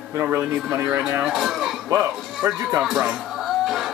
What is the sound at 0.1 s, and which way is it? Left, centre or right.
Speech, right.